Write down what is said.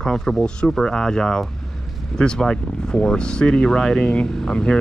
Comfortable, super agile. This bike for city riding. I'm here.